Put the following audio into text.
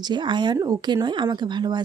যে আয়ান ওকে নয়, আমাকে ভালোবাসে।